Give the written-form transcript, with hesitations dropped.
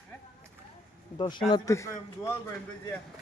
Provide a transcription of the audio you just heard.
দর্শনার্থী।